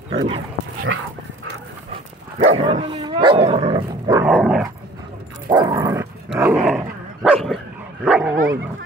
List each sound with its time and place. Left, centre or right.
0.1 s speech: centre
1.9 s dog: centre
4.3 s dog: centre
5.5 s dog: centre